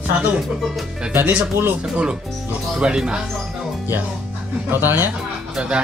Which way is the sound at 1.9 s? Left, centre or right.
Right.